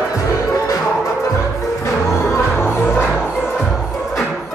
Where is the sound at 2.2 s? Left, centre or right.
Left.